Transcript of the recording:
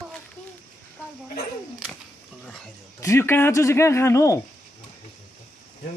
त्यो काँचो चाहिँ कहाँ खानु हौ?